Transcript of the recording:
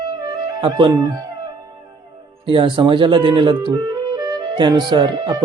आपण या समाजाला देणे लागतो, त्यानुसार आपण.